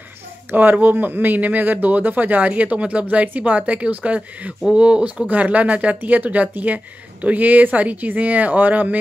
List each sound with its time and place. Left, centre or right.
0.5 s speech: right